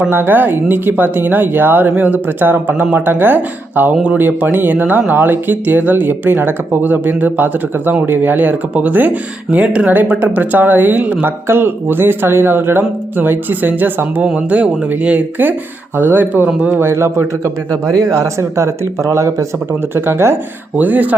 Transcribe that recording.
பண்ணாங்க. இன்றைக்கி பார்த்தீங்கன்னா யாருமே வந்து பிரச்சாரம் பண்ண மாட்டாங்க. அவங்களுடைய பணி என்னென்னா நாளைக்கு தேர்தல் எப்படி நடக்க போகுது அப்படின்றது பார்த்துட்டு இருக்கிறது தான் அவங்களுடைய வேலையாக இருக்க போகுது. நேற்று நடைபெற்ற பிரச்சாரத்தில் மக்கள் உதயநிதி ஸ்டாலின் அவர்களிடம் வச்சு செஞ்ச சம்பவம் வந்து ஒன்று வெளியே இருக்குது. அதுதான் இப்போ ரொம்பவே வைரலாக போயிட்டுருக்கு அப்படின்ற மாதிரி அரசியல் வட்டாரத்தில் பரவலாக பேசப்பட்டு வந்துட்டு இருக்காங்க. உதயநிதி.